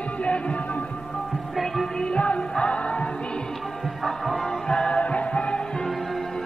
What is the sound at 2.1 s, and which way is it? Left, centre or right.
Music, left.